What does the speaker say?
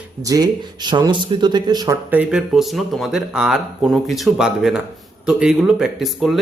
যে সংস্কৃত থেকে শর্ট টাইপের প্রশ্ন তোমাদের আর কোনো কিছু বাঁধবে না। তো এইগুলো প্র্যাকটিস করলে।